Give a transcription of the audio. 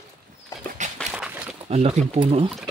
Ang laking puno, no?